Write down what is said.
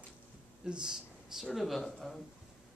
Is sort of a